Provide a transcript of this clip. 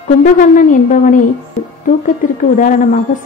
கும்பகர்ணன் என்பவனை தூக்கத்திற்கு உதாரணமாக.